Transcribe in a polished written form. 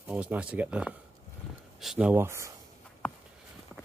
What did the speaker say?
Always nice to get the snow off.